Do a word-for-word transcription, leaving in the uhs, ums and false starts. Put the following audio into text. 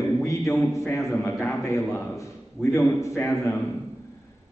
We don't fathom agape love. We don't fathom